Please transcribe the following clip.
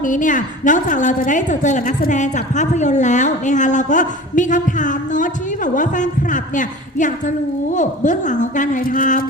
นี้เนี่ยนอกจากเราจะได้เจอกับนักแสดงจากภาพยนตร์แล้วนะคะเราก็มีคำถามเนาะที่แบบว่าแฟนคลับเนี่ยอยากจะรู้เบื้องหลังของการถ่ายทำ